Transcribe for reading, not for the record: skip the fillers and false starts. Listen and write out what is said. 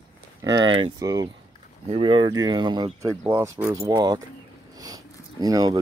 Alright, so here we are again. I'm going to take Bloss for his walk. You know, the